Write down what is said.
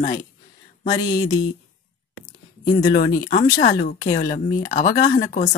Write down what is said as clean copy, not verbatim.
ఉన్నాయి. మరి ఇది ఇందులోని అంశాలు కేవలం మీ అవగాహన కోసం.